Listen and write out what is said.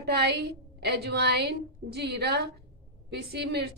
खटाई, अजवाइन, जीरा, पिसी मिर्च।